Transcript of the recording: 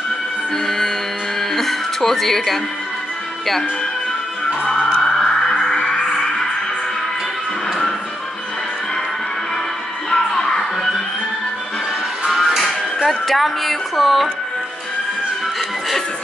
Towards you again. Yeah. God damn you, Claw. This is